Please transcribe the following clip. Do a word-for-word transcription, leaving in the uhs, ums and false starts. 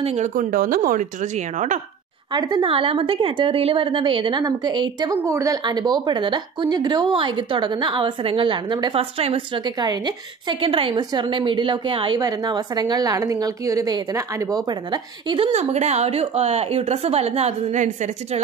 നിങ്ങൾക്കുണ്ടോ എന്ന് മോണിറ്റർ ചെയ്യണം കേട്ടോ. അടുത്ത നാലാമത്തെ കാറ്റഗറിയിൽ വരുന്ന വേദന നമുക്ക് ഏറ്റവും കൂടുതൽ അനുഭവപ്പെടുന്നത് കുഞ്ഞ് ഗ്രോ ആയി തുടങ്ങുന്ന അവസരങ്ങളിലാണ്. നമ്മുടെ ഫസ്റ്റ് ട്രൈമസ്റ്ററൊക്കെ കഴിഞ്ഞ് സെക്കൻഡ് ട്രൈമസ്റ്ററിൻ്റെ മിഡിലൊക്കെ ആയി വരുന്ന അവസരങ്ങളിലാണ് നിങ്ങൾക്ക് ഈ ഒരു വേദന അനുഭവപ്പെടുന്നത്. ഇതും നമ്മുടെ ആ ഒരു യൂട്രസ് വലുതാകുന്നതിനനുസരിച്ചിട്ടുള്ള